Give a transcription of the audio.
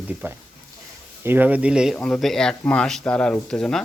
পায়। এইভাবে দিলে অন্তত 1 মাস তার আর উত্তেজনা।